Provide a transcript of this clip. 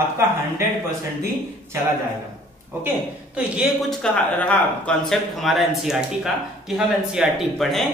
आपका 100% भी चला जाएगा। ओके, तो ये कुछ रहा कॉन्सेप्ट हमारा एनसीईआरटी का कि हम एनसीईआरटी पढ़ें।